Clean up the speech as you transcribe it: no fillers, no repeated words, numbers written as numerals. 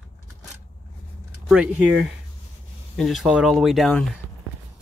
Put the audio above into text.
Right here, and just follow it all the way down.